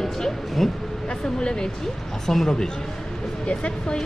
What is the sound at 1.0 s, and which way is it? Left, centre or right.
Speech, left.